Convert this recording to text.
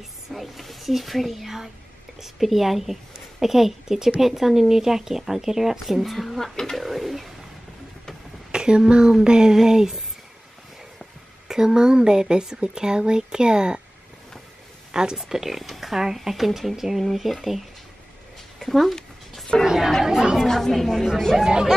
Like, she's pretty high. She's pretty out of here. Okay, get your pants on and your jacket. I'll get her up, Kinsley. No, not really. Come on, babies. Come on, babies. We gotta wake up. I'll just put her in the car. I can change her when we get there. Come on.